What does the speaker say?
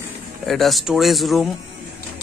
এটা storage room.